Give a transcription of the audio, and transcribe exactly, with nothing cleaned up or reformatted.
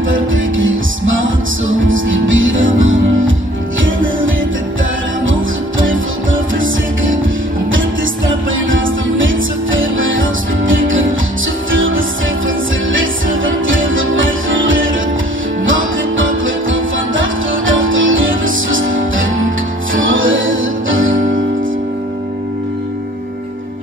Partytjies maak soms die bure mal. Een ding het ek daarom ongetwyfeld al verseker, en dit is dat my naaste mense vir my alles beteken. Soveel besef van sy lesse wat julle my geleer het, maak dit maklik om van dag tot dag te lewe soos dink vooruit.